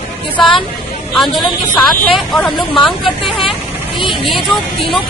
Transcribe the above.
किसान आंदोलन के साथ है और हम लोग मांग करते हैं कि ये जो तीनों।